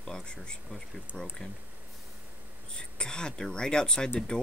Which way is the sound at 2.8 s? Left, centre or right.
Centre.